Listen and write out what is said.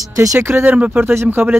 Teşekkür ederim röportajımı kabul.